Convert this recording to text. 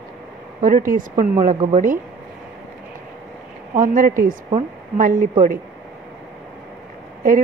1 teaspoon മുളക് പൊടി, 1.5 teaspoon മല്ലിപ്പൊടി.